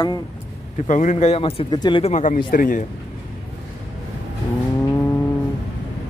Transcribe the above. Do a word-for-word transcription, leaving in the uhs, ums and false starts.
Yang dibangunin kayak masjid kecil itu makam istrinya ya. Hmm.